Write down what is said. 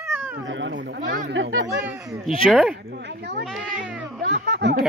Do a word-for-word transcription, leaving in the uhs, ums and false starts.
Because I want to know. I want to know why you did. You sure? I know. Okay.